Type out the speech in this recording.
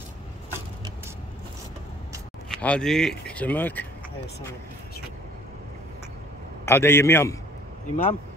هذه سمك. اي سمك. شوف. هذا يميم. إمام.